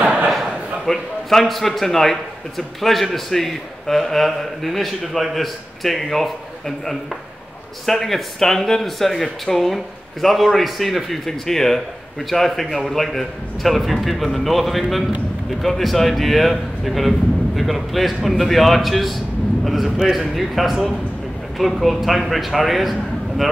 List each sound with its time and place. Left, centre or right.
0.0 s a sound: right
0.3 s a man's voice: centre
7.8 s a man's voice: centre